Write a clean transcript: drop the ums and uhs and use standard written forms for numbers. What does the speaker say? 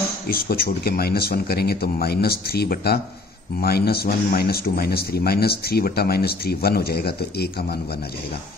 इसको छोड़ के -1 करेंगे तो -3 बटा -1 -2 -3, -3 बटा -3 1 हो जाएगा, तो ए का मान 1 आ जाएगा।